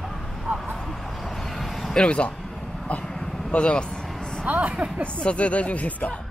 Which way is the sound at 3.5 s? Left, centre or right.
Left.